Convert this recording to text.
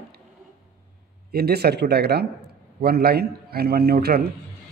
In this circuit diagram, one line and one neutral.